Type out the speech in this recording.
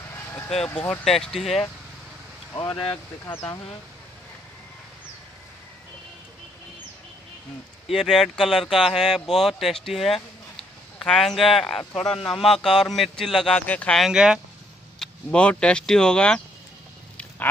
बहुत टेस्टी है। और एक दिखाता हूँ, ये रेड कलर का है, बहुत टेस्टी है। खाएंगे, थोड़ा नमक और मिर्ची लगा के खाएंगे, बहुत टेस्टी होगा।